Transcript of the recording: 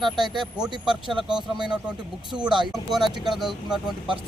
పోటీ పరీక్షలకు అవసరమైనటువంటి బుక్స్ కూడా కొనుక్కొని వచ్చి ఇక్కడ చదువుకున్నటువంటి పరిస్థితి.